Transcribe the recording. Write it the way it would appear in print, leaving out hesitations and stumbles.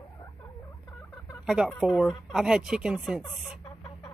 I got 4. I've had chickens since